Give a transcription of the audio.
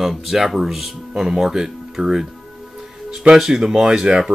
zappers on the market, period. Especially the MyZapper.